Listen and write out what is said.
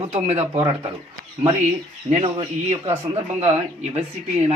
ప్రభుత్వం మీద పోరాడతారు. మరి నేను ఈ యొక్క సందర్భంగా ఈ వైసీపీ.